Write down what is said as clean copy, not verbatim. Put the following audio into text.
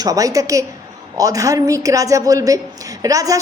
সবাই তাকে অধার্মিক রাজা বলবে। রাজা।